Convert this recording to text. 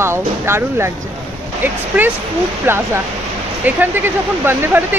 দারুণ লাগছে। Express food plaza, এখান থেকে যখন বন্দে ভারতে।